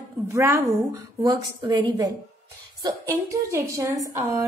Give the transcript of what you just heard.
Bravo works very well. So interjections are